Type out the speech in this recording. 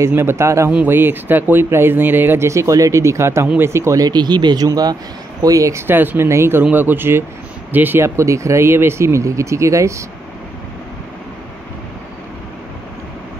मैं बता रहा हूँ, वही एक्स्ट्रा कोई प्राइस नहीं रहेगा। जैसी क्वालिटी दिखाता हूँ वैसी क्वालिटी ही भेजूँगा, कोई एक्स्ट्रा उसमें नहीं करूँगा कुछ। जैसी आपको दिख रही है वैसी मिलेगी, ठीक है गाइस।